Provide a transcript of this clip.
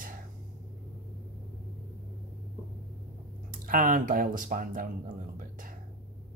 And dial the span down a little bit.